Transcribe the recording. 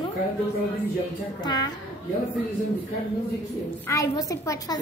O cara deu pra ela dirigir, ela não tinha carro. Tá. E ela fez o exame de carro no mesmo dia que eu. Aí você pode fazer.